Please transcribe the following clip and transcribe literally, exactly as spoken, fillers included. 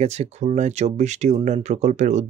গেছে খুলনায় চব্বিশটি উন্নয়ন প্রকল্পের।